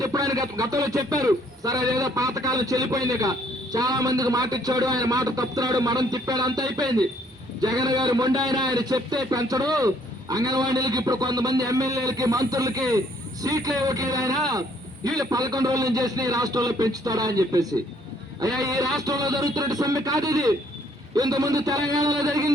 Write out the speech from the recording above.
ఎప్పుడైనా గతంలో చెప్పారు, సరే అదేదో పాతకాలం చెల్లిపోయింది, ఇక చాలా మందికి మాట ఇచ్చాడు, ఆయన మాట తప్పుతున్నాడు, మనం తిప్పాడు, అంత అయిపోయింది. జగన్ గారు మొండాయన, ఆయన చెప్తే పెంచడు. అంగన్వాడీలకి ఇప్పుడు కొంతమంది ఎమ్మెల్యేలకి మంత్రులకి సీట్లు ఇవ్వట్లేదు ఆయన, వీళ్ళు 11 రోజుల నుంచి చేసిన ఈ రాష్ట్రంలో పెంచుతాడా అని చెప్పేసి. అయ్యా, ఈ రాష్ట్రంలో జరుగుతున్న సమ్మె కాదు ఇది. ఇంతకుముందు తెలంగాణలో జరిగింది.